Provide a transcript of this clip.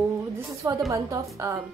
This is for the month of